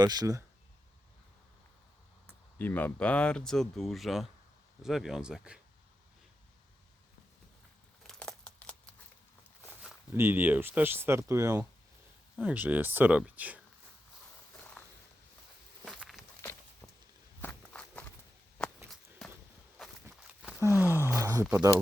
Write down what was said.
Rośl i ma bardzo dużo zawiązek. Lilie już też startują, także jest co robić. Wypadało.